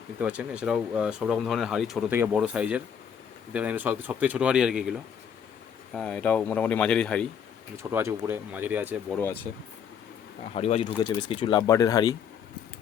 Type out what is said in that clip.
দেখতে পাচ্ছেন। এছাড়াও সব রকম ধরনের হাঁড়ি, ছোটো থেকে বড় সাইজের দেখতে পাচ্ছেন। সব থেকে ছোটো হাঁড়ি আর কি এগুলো। হ্যাঁ, এটাও মোটামুটি মাঝারি হাঁড়ি, ছোটো আছে উপরে, মাঝারি আছে, বড় আছে। হাঁড়ি বাজি ঢুকেছে বেশ কিছু লাভবার্ডের হাঁড়ি।